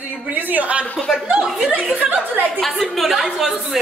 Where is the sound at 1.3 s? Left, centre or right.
Centre.